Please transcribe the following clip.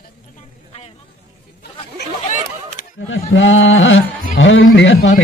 स्वाहा। ओम बृहस्पति।